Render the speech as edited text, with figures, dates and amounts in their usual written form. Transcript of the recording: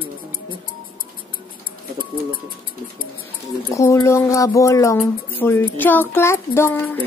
Kulo nggak bolong, full coklat dong.